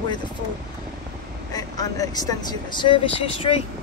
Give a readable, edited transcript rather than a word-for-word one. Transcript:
With a full and extensive service history.